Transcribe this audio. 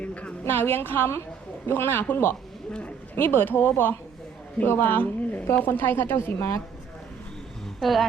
ໜ້າວຽງຄຳ อยู่ข้างหน้าพุ้นบ่ มีเบอร์โทรบ่ เผื่อว่าคนไทยเขาเจ้าสิมา เออ